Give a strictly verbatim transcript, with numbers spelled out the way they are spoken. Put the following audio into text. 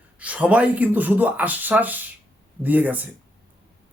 সবাই কিন্তু শুধু আশ্বাস দিয়ে গেছে।